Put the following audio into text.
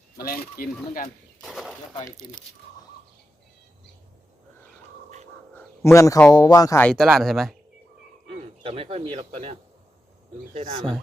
แมลงกินเหมือนกัน เพลี้ยไฟกิน เหมือนเขาวางขายอยู่ตลาดใช่ไหม แต่ไม่ค่อยมีหรอกตอนเนี้ย มันไม่ใช่หน้ามัน